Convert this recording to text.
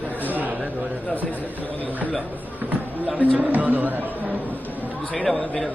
உள்ள உள்ள அணைச்சு சைடாக வந்து தெரியாது.